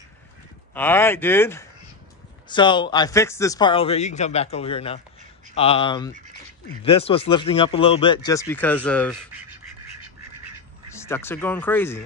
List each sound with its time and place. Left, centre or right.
0.7 s a man's voice: centre
10.9 s speech: centre